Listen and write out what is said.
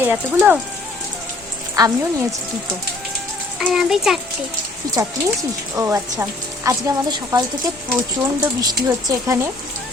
এতগুলো আমিও নিয়েছি দুটো। আর আমি চারটে। তুই চারটে নিয়েছিস? ও আচ্ছা। আজকে আমাদের সকাল থেকে প্রচণ্ড বৃষ্টি হচ্ছে এখানে।